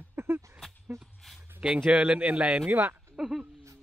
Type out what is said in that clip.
Keng jhâlân en-laèn ghi, Pak.